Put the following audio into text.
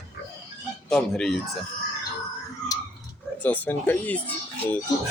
Там гріються. Ця свинка їсть, тут.